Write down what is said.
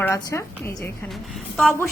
আছে এই যে এখানে। তো অবশ্যই।